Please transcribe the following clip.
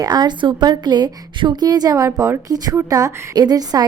আর super clay শুকিয়ে যাওয়ার পর কিছুটা এদের সাইড।